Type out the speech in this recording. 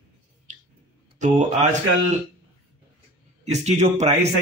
तो आजकल इसकी जो प्राइस है।